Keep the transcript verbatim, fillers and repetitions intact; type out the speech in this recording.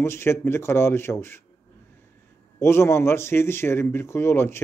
Çetmili Kara Ali Çavuş. O zamanlar Seydişehir'in bir köyü olan.